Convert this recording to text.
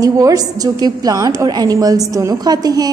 Omnivores जो कि plant और एनिमल्स दोनों खाते हैं।